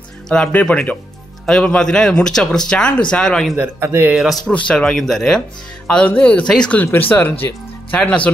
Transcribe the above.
அதை அப்டேட் பண்ணிட்டோம். அதுக்கப்புறம் பார்த்தீங்கன்னா இதை முடிச்ச அப்புறம் ஸ்டாண்டு சார் வாங்கியிருந்தார். அது ரஸ் ப்ரூஃப் ஸ்டாண்ட் வாங்கியிருந்தார். அது வந்து சைஸ் கொஞ்சம் பெருசாக இருந்துச்சு. சார் நான் சொன்னேன்.